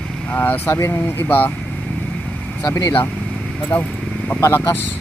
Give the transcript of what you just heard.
Sabi ng iba, sabi nila, ano daw, papalakas.